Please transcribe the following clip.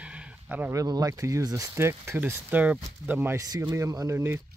I don't really like to use a stick to disturb the mycelium underneath.